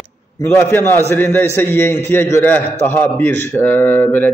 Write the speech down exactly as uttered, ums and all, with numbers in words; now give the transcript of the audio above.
Müdafiə Nazirliyində isə Y N T-yə görə daha bir e, belə